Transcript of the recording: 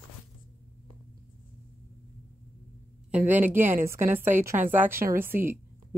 And then again, it's going to say transaction receipt.